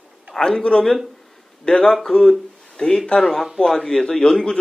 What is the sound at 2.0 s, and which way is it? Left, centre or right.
Speech, centre.